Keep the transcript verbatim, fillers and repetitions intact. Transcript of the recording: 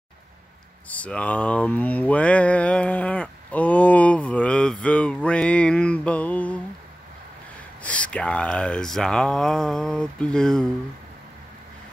Somewhere over the rainbow, skies are blue.